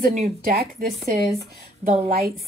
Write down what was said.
A new deck. This is the Light